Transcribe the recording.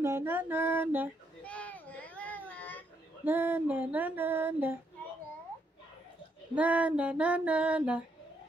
Na na na na. Na na na na na. Na na na na na.